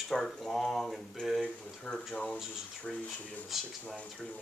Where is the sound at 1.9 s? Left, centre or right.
Centre.